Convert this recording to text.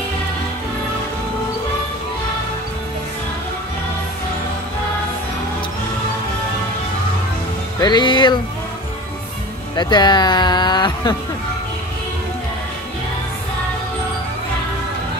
Beril. Dadah.